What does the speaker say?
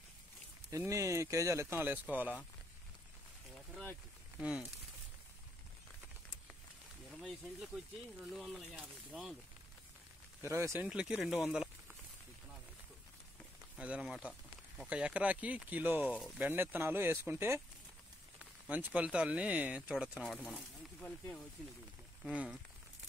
ఎన్ని కేజీలు విత్తనాలు వేసుకోవాలా? ఎకరాకి 20 సెంట్లకు వచ్చి 250 గ్రాములు. 20 సెంట్లకి 200 విత్తనాలు వేసుకో. అదనమాట. ఒక ఎకరాకి కిలో బెండ విత్తనాలు వేసుకుంటే మంచి ఫలితాలని చూడొచ్చు అనమాట మనం. మంచి ఫలితం వచ్చింది దీంట్లో.